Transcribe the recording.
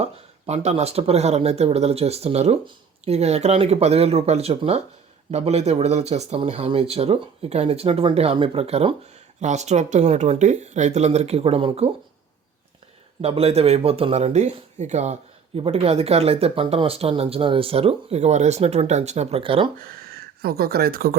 పంట నష్టపరిహారాన్ని అయితే విడుదల చేస్తున్నారు. ఇక ఎకరానికి 10,000 రూపాయల చొప్పున డబ్బులు అయితే విడుదల చేస్తామని హామీ ఇచ్చారు. ఇక ఆయన ఇచ్చినటువంటి హామీ ప్రకారం రాష్ట్ర వ్యాప్తంగా ఉన్నటువంటి రైతులందరికీ కూడా మనకు డబ్బులు అయితే వేయబోతున్నారండి. ఇక ఇప్పటికే అధికారులు అయితే పంట నష్టాన్ని అంచనా వేశారు. ఇక వారు వేసినటువంటి అంచనా ప్రకారం ఒక్కొక్క రైతుకు.